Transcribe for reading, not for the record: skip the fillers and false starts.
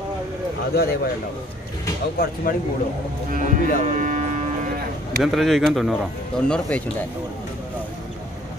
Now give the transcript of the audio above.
അതും അതേപോലെ ഉണ്ടാവും. അത് കുറച്ചും കൂടി കൂടും. ഇതെത്ര ചോദിക്കാൻ? 90? 90 പേച്ചുണ്ടായി.